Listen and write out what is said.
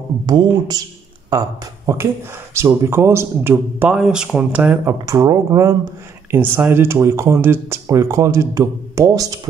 Boot up. Okay, so because the BIOS contain a program inside it, we called it the post.